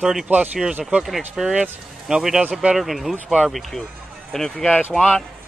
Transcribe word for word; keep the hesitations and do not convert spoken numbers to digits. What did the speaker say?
thirty plus years of cooking experience. Nobody does it better than Hoots Barbecue. And if you guys want,